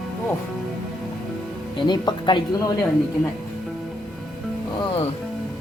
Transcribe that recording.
ഓ, എന്നെ ഇപ്പൊ കളിക്കുന്ന പോലെ നിൽക്കുന്നത്. ഓ.